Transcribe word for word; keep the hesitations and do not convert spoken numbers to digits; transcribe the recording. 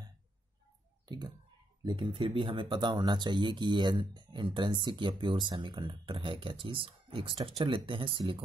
ठीक है, लेकिन फिर भी हमें पता होना चाहिए कि ये इंट्रिंसिक या प्योर सेमीकंडक्टर है क्या चीज़। एक स्ट्रक्चर लेते हैं सिलिकॉन।